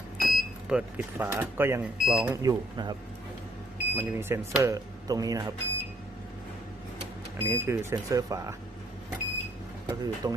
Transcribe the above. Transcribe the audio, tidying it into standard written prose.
เปิดปิดฝาก็ยังร้องอยู่นะครับ มันจะมีเซ็นเซอร์ตรงนี้นะครับ อันนี้คือเซ็นเซอร์ฝา ก็คือตรง